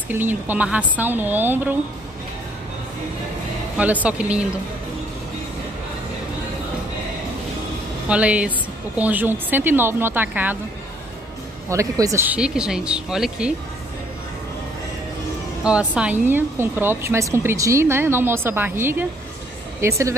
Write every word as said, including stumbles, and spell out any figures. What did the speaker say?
Que lindo, com amarração no ombro. Olha só que lindo. Olha esse, o conjunto cento e nove no atacado. Olha que coisa chique, gente. Olha aqui. Ó, a sainha com cropped mais compridinho, né? Não mostra a barriga. Esse ele